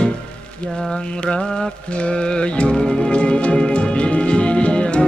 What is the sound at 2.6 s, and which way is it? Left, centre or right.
Music, left.